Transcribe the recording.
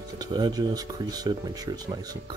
Get to the edges, crease it, make sure it's nice and